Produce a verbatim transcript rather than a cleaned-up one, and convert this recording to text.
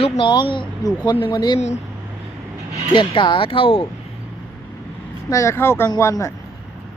ลูกน้องอยู่คนหนึ่งวันนี้ เปลี่ยนกะเข้า น่าจะเข้ากลางวันอ่ะ